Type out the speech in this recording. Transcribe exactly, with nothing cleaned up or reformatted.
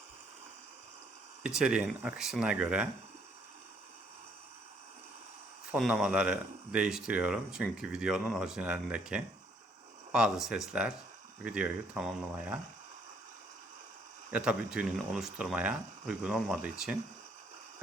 İçeriğin akışına göre fonlamaları değiştiriyorum. Çünkü videonun orijinalindeki bazı sesler videoyu tamamlamaya ya da bütününü oluşturmaya uygun olmadığı için.